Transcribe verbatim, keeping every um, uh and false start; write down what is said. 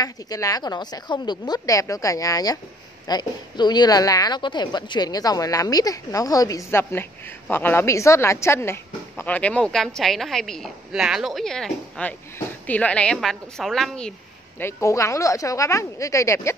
Thì cái lá của nó sẽ không được mướt đẹp đâu cả nhà nhé. Đấy, ví dụ như là lá nó có thể vận chuyển cái dòng này lá mít ấy, nó hơi bị dập này, hoặc là nó bị rớt lá chân này, hoặc là cái màu cam cháy nó hay bị lá lỗi như thế này. Đấy. Thì loại này em bán cũng sáu mươi lăm nghìn. Đấy, cố gắng lựa cho các bác những cái cây đẹp nhất.